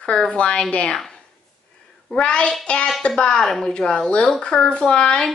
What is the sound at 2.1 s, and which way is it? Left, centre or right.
Speech, centre.